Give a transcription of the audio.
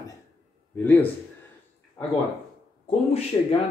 Beleza? Agora, como chegar